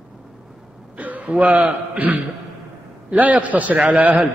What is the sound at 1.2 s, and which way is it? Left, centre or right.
A man's voice, right.